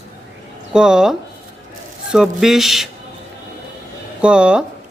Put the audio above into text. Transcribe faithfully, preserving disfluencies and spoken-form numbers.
ক চব্বিশ, ক।